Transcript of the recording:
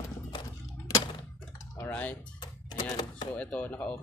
Alright. Ayan. So, ito, naka-open.